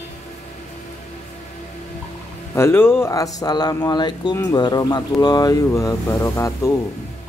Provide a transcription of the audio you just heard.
Halo, assalamualaikum warahmatullahi wabarakatuh.